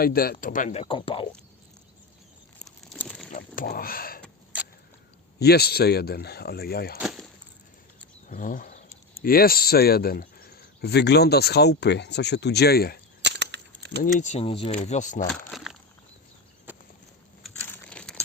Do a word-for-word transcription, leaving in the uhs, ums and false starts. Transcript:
Znajdę, to będę kopał. Opa. Jeszcze jeden, ale jaja. No. Jeszcze jeden. Wygląda z chałupy. Co się tu dzieje? No nic się nie dzieje. Wiosna.